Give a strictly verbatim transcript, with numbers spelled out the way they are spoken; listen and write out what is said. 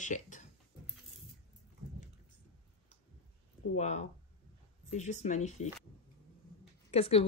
Waouh, c'est juste magnifique. Qu'est-ce que vous